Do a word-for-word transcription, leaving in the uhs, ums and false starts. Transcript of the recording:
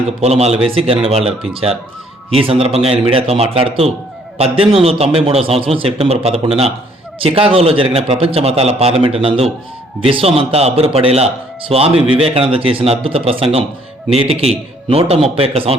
పూలమాలలు వేసి ఘన నివాళులర్పించారు. ఈ సందర్భంగా ఆయన మీడియాతో మాట్లాడుతూ, పద్దెనిమిది వందల తొంభై మూడవ సంవత్సరం సెప్టెంబర్ పదకొండున చికాగోలో జరిగిన ప్రపంచ మతాల పార్లమెంటు నందు విశ్వమంతా అబ్బురపడేలా స్వామి వివేకానంద చేసిన అద్భుత ప్రసంగం నేటికి నూట ముప్పై ఒక్క సంవత్సరాలు.